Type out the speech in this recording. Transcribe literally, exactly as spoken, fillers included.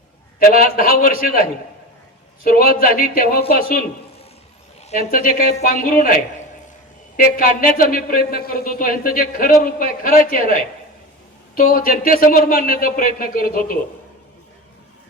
त्याला आज दहा वर्ष झाली. सुरुवात झाली तेव्हापासून यांचं जे काही पांघरून आहे ते काढण्याचा मी प्रयत्न करत होतो. यांचं जे खरं रूप आहे, खरा चेहरा आहे, तो जनतेसमोर मांडण्याचा प्रयत्न करत होतो.